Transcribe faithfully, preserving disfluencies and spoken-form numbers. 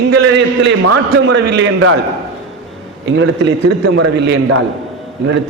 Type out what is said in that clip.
எங்களிடத்திலே மாற்றம் வரவில்லை என்றால், எங்களிடத்திலே திருத்தம் வரவில்லை என்றால், எங்களிடத்தில்.